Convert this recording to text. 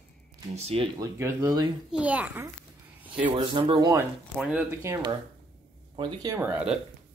Can you see it look good, Lily? Yeah. Okay, where's number 1? Point it at the camera. Point the camera at it.